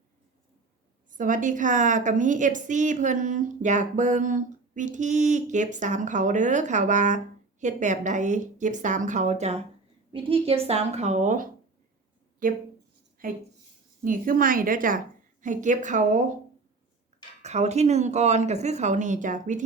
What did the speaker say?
สวัสดีค่ะก็มี FC เพิ่นอยากเบิ่งวิธีเก็บสามเขาเด้อค่ะว่าเฮ็ดแบบใดเก็บสามเขาจ้ะวิธีเก็บสามเขา เก็บให้ นี่คือไม้เด้อจ้ะให้เก็บเขา เขาที่หนึ่งก่อนก็คือเขานี่จ้ะวิธี